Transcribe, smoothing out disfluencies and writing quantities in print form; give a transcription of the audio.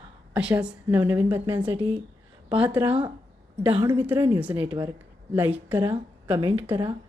अशाच नवनवीन बातम्यांसाठी पाहत रहा डहाणू मित्र news network. Like करा, कमेंट करा.